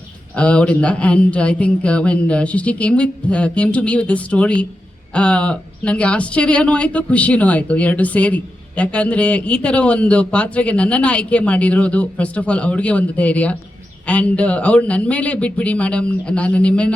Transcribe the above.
ಅವರಿಂದ. And I think when Srishti came to me with this story, ನನಗೆ ಆಶ್ಚರ್ಯನೂ ಆಯಿತು, ಖುಷಿನೂ ಆಯಿತು, ಎರಡು ಸೇರಿ. ಯಾಕಂದರೆ ಈ ಥರ ಒಂದು ಪಾತ್ರಕ್ಕೆ ನನ್ನನ್ನು ಆಯ್ಕೆ ಮಾಡಿರೋದು first of all ಅವ್ರಿಗೆ ಒಂದು ಧೈರ್ಯ. ಆ್ಯಂಡ್ ಅವ್ರು ನನ್ನ ಮೇಲೆ ಬಿಟ್ಬಿಡಿ ಮೇಡಮ್, ನಾನು ನಿಮ್ಮನ್ನ.